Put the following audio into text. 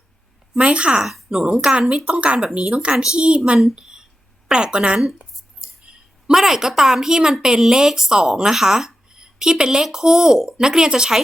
ไม่ค่ะ หนูต้องการไม่ต้องการแบบนี้ต้องการที่มันแปลกกว่านั้น เมื่อไหร่ก็ตามที่มันเป็นเลข2นะคะ ที่เป็นเลขคู่ นักเรียนจะใช้